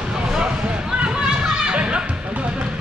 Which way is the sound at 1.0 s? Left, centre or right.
Right.